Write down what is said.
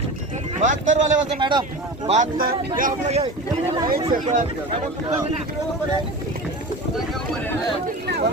72 वाले बसा मॅडम, 72. एक सेकंद मॅडम, तुमचा किती नंबर आहे?